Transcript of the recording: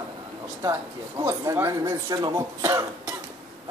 Šta ti je? Ko su Meni s jednom oko.